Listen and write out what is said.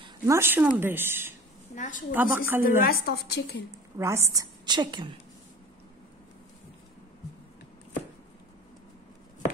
National dish. National dish is the rest of chicken. Roast chicken.